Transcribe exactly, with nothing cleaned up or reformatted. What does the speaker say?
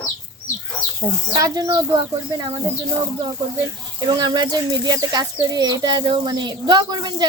তার জন্য দোয়া করবেন, আমাদের জন্য দোয়া করবেন, এবং আমরা যে মিডিয়াতে কাজ করি এটারও মানে দোয়া করবেন।